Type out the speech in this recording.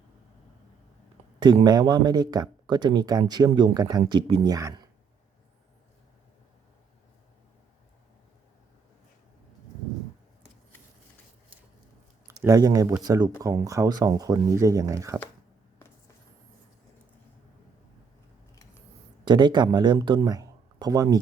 ถึงแม้ว่าไม่ได้กลับก็จะมีการเชื่อมโยงกันทางจิตวิญญาณ แล้วยังไงบทสรุปของเขาสองคนนี้จะยังไงครับ จะได้กลับมาเริ่มต้นใหม่ เพราะว่ามี